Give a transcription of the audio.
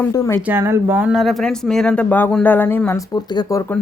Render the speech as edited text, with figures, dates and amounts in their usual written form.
To my channel. బాగున్నారా friends? మీరంతా బాగుండాలని మనస్ఫూర్తిగా కోరుకుంటున్నాను.